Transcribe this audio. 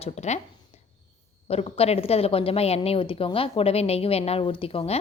விட்டுறேன். ஒரு குக்கர் எடுத்துகிட்டு அதில் கொஞ்சமாக எண்ணெய் ஊற்றிக்கோங்க. கூடவே நெய்யும் வேணாலும் ஊற்றிக்கோங்க.